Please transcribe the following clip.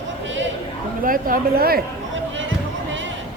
ขึ้นไปเลยเติมไปเลย